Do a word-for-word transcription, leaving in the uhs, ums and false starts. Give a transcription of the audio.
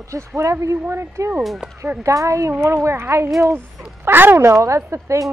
Just whatever you wanna do. If you're a guy and wanna wear high heels, I don't know. That's the thing.